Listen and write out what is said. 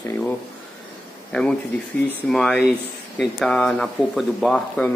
Senhor. É muito difícil, mas quem está na popa do barco é o